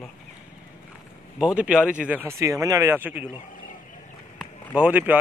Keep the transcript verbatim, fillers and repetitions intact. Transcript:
बहुत ही प्यारी चीज़ें खस्सी है। वञण यार छिक जुलो, बहुत ही प्यारी।